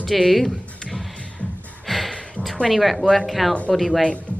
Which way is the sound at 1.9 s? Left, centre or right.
Centre.